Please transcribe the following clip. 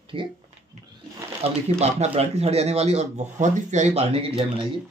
ठीक है। अब देखिए बाफना ब्रांड की साड़ी आने वाली और बहुत ही प्यारी बांधने की डिजाइन बनाई है।